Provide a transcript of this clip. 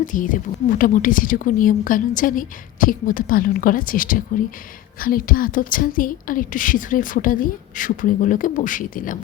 দিয়ে দেবো। মোটামুটি যেটুকু নিয়মকানুন জানি ঠিক মতো পালন করার চেষ্টা করি। খানিকটা আতপ চাল দিয়ে আর একটু সিঁদুরের ফোঁটা দিয়ে সুপুরিগুলোকে বসিয়ে দিলাম।